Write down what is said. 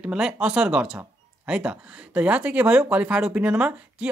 असर गर्छ है त। त यहाँ चाहिँ के भयो क्वालिफाइड ओपिनियनमा कि।